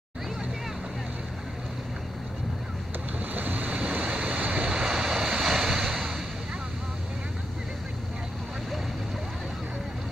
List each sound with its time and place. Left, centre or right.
3.3 s boat: right
4.0 s waves: right
4.6 s waves: centre